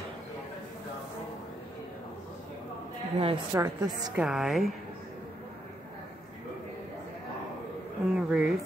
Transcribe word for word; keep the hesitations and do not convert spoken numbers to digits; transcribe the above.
Then I start the sky and the roots.